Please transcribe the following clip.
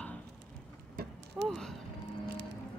Ooh.